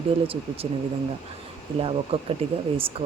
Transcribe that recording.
వీడియోలో చూపించిన విధంగా ఇలా ఒక్కొక్కటిగా వేసుకోవాలి.